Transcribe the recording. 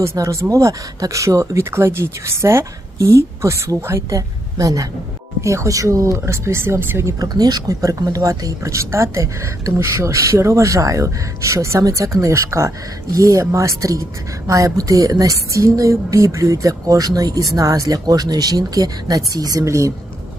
Розмова, так що відкладіть все і послухайте мене. Я хочу розповісти вам сьогодні про книжку і порекомендувати її прочитати, тому що щиро вважаю, що саме ця книжка є must read, має бути настільною біблією для кожної із нас, для кожної жінки на цій землі.